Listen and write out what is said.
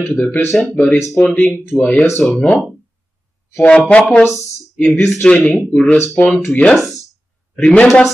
To the patient by responding to a yes or no. For our purpose in this training, we'll respond to yes. Remember,